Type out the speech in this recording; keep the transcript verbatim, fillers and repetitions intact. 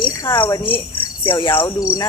ค่ะวันนี้เสี่ยวเหยาดูนะ。